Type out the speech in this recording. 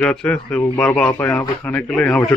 है, वो बार बार आता है यहाँ पे खाने के लिए। यहाँ पे।